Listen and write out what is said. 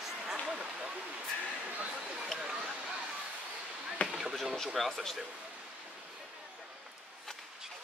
キャンプ場の紹介朝したよ。